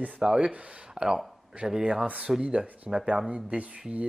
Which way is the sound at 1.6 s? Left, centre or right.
Centre.